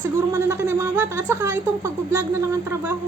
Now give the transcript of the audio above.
Siguro malalaki na yung mga bata. At saka itong pag-vlog na lang ang trabaho.